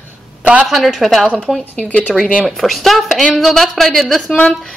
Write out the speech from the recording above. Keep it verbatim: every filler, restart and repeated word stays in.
five hundred to a thousand points, you get to redeem it for stuff. And so that's what I did this month.